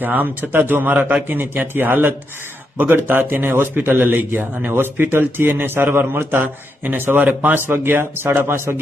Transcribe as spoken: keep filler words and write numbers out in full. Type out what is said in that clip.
આમ છતાં જો મારા કાકીની ત્યાંથી હાલત બગડતા તેને હોસ્પિટલે લઈ ગયા અને હોસ્પિટલથી એને સારવાર મળતા એને સવારે પાંચ વાગ્યા, સાડા પાંચ વાગ્યા.